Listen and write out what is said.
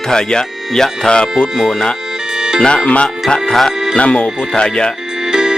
ทายะยะธาพุทโมนะ นะมะพะทะนะโมพุทธายะ